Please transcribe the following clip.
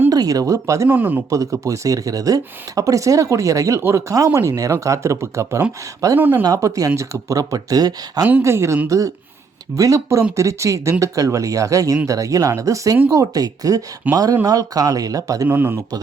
அன்று இரவு 11:30க்கு போய் சேர்கிறது. அப்படி சேரக்கூடிய ரயில் ஒரு கால் மணி நேரம் காத்திருப்புக்கு அப்புறம் 11:45க்கு புறப்பட்டு அங்கே இருந்து விழுப்புரம், திருச்சி, திண்டுக்கல் வழியாக இந்த ரயிலானது செங்கோட்டைக்கு மறுநாள் காலையில் 11:30.